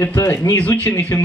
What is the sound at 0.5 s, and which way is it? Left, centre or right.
Speech, left.